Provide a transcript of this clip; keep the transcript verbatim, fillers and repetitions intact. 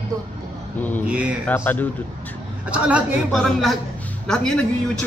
Mm. Yes. Papa Dudut. At saka lahat ngayon parang lahat, lahat ngayon nag-YouTube.